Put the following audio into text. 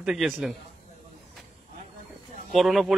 গিয়েছিলেন করোনা।